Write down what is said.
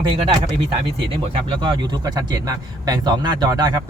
เพลงก็ได้ครับ MP3 MP4 ได้หมดครับ แล้วก็ YouTube ก็ชัดเจนมาก แบ่ง 2 หน้าจอได้ครับ.